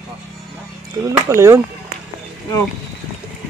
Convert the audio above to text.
Ganun lang pala yun. No.